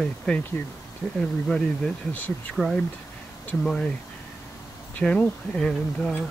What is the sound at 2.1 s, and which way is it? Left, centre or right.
Speech, centre.